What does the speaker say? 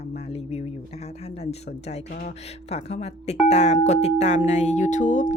มารีวิวอยู่นะคะ ท่านใดสนใจก็ฝากเข้ามาติดตามกดติดตามใน YouTube.